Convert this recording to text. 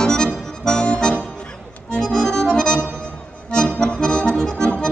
(no speech)